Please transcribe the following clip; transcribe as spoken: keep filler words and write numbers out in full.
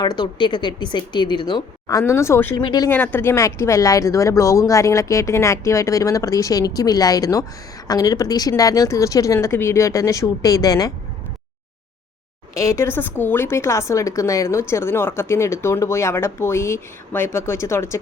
അവിടെ തൊട്ടിയൊക്കെ കെട്ടി സെറ്റ് ചെയ്തിരുന്നു. അന്നൊന്നും സോഷ്യൽ മീഡിയയിൽ ഞാൻ അത്രയധികം ആക്റ്റീവ് അല്ലായിരുന്നു. ഇതുപോലെ ബ്ലോഗും കാര്യങ്ങളൊക്കെ ആയിട്ട് ഞാൻ ആക്റ്റീവായിട്ട് വരുമെന്ന പ്രതീക്ഷ എനിക്കുമില്ലായിരുന്നു. അങ്ങനെ ഒരു പ്രതീക്ഷ ഉണ്ടായിരുന്നെങ്കിൽ തീർച്ചയായിട്ടും ഞാൻ അതൊക്കെ വീഡിയോ ആയിട്ട് തന്നെ ഷൂട്ട് ചെയ്തേനെ. ഏറ്റവും ദിവസം സ്കൂളിൽ പോയി ക്ലാസ്സുകൾ എടുക്കുന്നതായിരുന്നു. ചെറുതിനെ ഉറക്കത്തിൽ നിന്ന് എടുത്തുകൊണ്ട് പോയി അവിടെ പോയി വൈപ്പൊക്കെ വെച്ച് തുടച്ച്.